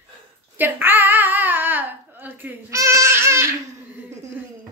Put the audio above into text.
Get ah! Okay.